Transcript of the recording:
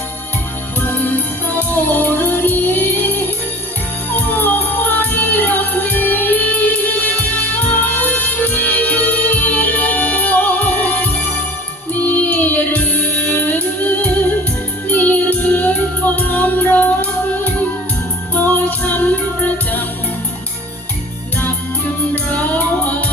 คนเศร้าหรือนี้ โอ้ไฟรักนี้ เขาชีระทม นี่หรือ นี่หรือความรัก พอฉันประจักษ์ หนักจนเรา